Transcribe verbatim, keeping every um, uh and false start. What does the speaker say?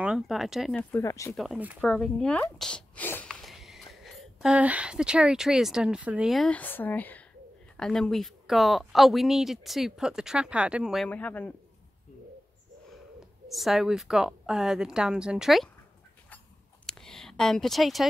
But I don't know if we've actually got any growing yet. Uh, the cherry tree is done for the year, so. And then we've got, oh, we needed to put the trap out, didn't we? And we haven't. So we've got uh, the damson tree. Um, potato.